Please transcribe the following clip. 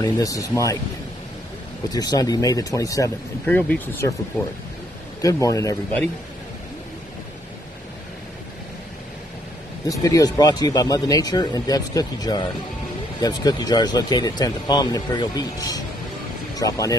This is Mike with your Sunday, May the 27th, Imperial Beach and Surf Report. Good morning, everybody. This video is brought to you by Mother Nature and Deb's Cookie Jar. Deb's Cookie Jar is located at 10th and Palm in Imperial Beach. Drop on in.